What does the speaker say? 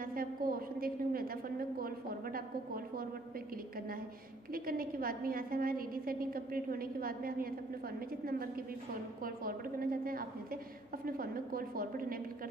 यहाँ से आपको ऑप्शन देखने को मिलता है फ़ोन में कॉल फॉरवर्ड, आपको कॉल फॉरवर्ड पे क्लिक करना है। क्लिक करने के बाद में यहाँ से हमारी ready setting complete होने के बाद में हम यहाँ से अपने फ़ोन में जिस नंबर के भी phone call forward करना चाहते हैं आप यहाँ से अपने फ़ोन में call forward enable कर।